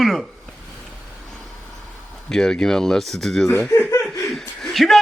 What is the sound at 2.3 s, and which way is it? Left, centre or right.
A man's voice, centre.